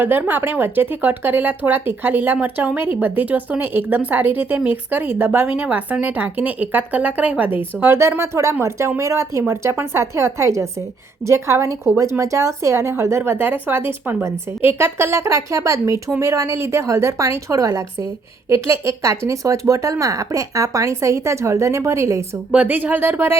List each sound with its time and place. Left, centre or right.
0.0 s a woman's voice: right
22.5 s speech: right